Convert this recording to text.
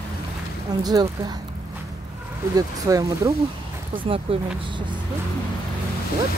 Анжелка идет к своему другу. Познакомились сейчас. Вот.